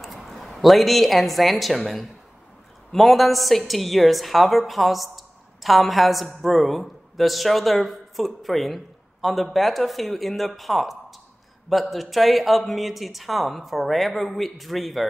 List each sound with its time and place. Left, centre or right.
0.0 s a woman's voice: centre